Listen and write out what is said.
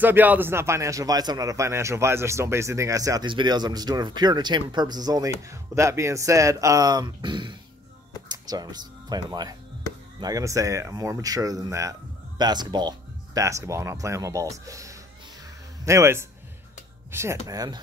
What's up, y'all? This is not financial advice. I'm not a financial advisor, so don't base anything I say out these videos. I'm just doing it for pure entertainment purposes only. With that being said, sorry, I'm just playing with my, I'm not gonna say it. I'm more mature than that. Basketball. Basketball. I'm not playing with my balls. Anyways, shit, man.